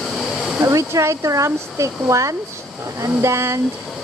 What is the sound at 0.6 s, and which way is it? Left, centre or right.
Speech, right.